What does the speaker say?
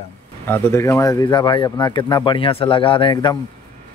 हाँ तो देखिए हमारे रिजा भाई अपना कितना बढ़िया से लगा रहे हैं एकदम।